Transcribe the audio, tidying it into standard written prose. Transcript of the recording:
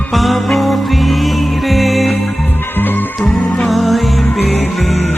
পাবো ফিরে তোমায় পেলে।